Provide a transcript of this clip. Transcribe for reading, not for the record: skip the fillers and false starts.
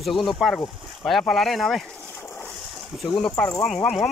Segundo pargo. Vaya para la arena, ve. Tu segundo pargo. Vamos, vamos, vamos.